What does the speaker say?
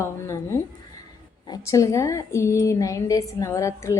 బాగున్నాను. యాక్చువల్గా ఈ 9 డేస్ నవరాత్రులు.